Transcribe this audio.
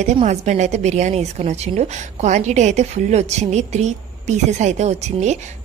అయితే మా హస్బెండ్ అయితే బిర్యానీ తీసుకొని వచ్చిండు. క్వాంటిటీ అయితే ఫుల్ వచ్చింది, 3 పీసెస్ అయితే వచ్చింది.